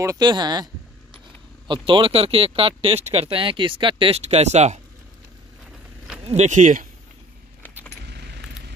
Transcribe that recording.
तोड़ते हैं और तोड़ करके एक का टेस्ट करते हैं कि इसका टेस्ट कैसा है। देखिए।